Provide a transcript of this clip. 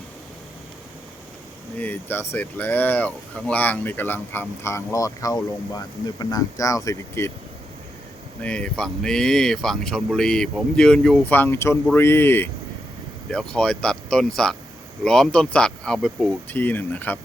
นี่จะเสร็จแล้วข้างล่างนี่กำลังทำทางลอดเข้าโรงพยาบาลสมเด็จพระนางเจ้าสิริกิติ์ นี่ฝั่งนี้ฝั่งชลบุรี ผมยืนอยู่ฝั่งชลบุรี เดี๋ยวคอยตัดต้นสัก ล้อมต้นสักเอาไปปลูกที่หนึ่งนะครับ